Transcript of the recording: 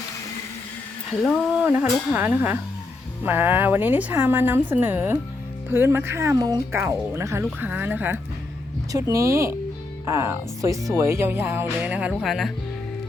ฮัลโหลนะคะ ลูกค้านะคะ มาวันนี้นิชามานำเสนอพื้นมะค่าโมงเก่านะคะ ลูกค้านะคะ ชุดนี้ สวยๆยาวๆเลยนะคะ ลูกค้านะ